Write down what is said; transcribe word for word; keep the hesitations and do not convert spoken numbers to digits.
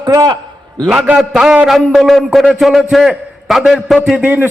লাগাতার আন্দোলন করে চলেছে, তাদের প্রতিদিন।